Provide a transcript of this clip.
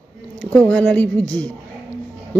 Ũkorwo ũhana Ribu G.